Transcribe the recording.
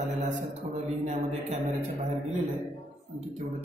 आलेलं असेल. थोडं लिहिण्यामध्ये कॅमेऱ्याच्या बाहेर गेलेलं आहे, पण ते तेवढं.